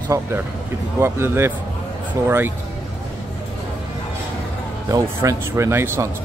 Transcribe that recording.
Top there. You can go up the lift, floor 8. The old French Renaissance.